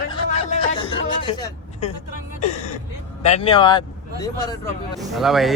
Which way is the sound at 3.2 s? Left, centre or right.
Centre.